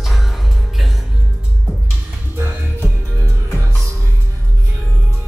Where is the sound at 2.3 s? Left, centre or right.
Right.